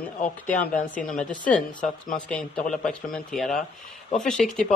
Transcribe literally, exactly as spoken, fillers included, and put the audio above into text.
Och det används inom medicin så att man ska inte hålla på och experimentera. Var försiktig på.